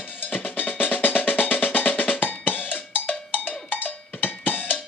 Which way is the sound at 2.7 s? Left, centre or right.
Left.